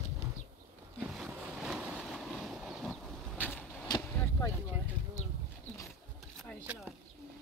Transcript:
Yaş pay diyor.